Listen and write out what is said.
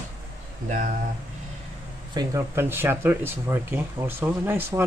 The fingerprint shutter is working also. Nice one.